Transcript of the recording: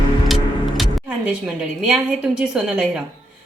खानदेश मंडळी, मी आहे तुमची सोनल अहिराव.